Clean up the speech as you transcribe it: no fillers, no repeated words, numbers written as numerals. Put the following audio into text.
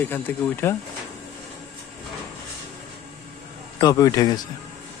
এখান থেকে উঠা টপে উঠে গেছে।